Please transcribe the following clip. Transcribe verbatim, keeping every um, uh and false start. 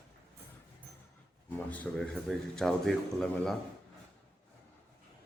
Master বেডের সাথে চারদিকে খোলামেলা।